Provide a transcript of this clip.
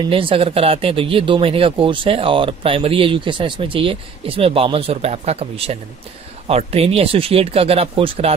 Attendance अगर कराते हैं तो ये 2 महीने का कोर्स है और प्राइमरी एजुकेशन इसमें चाहिए, इसमें 5200 रुपये आपका कमीशन है। और ट्रेनिंग एसोसिएट का अगर आप कोर्स कराते